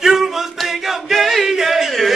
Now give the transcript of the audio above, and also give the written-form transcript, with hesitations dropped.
You must think I'm gay, yeah, yeah.